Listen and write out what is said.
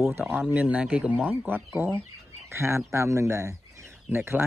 ោះតអត់មានណាគេកំងគាត់ក៏ខាតតាមនឹងដែរអ្នកខ្លះ។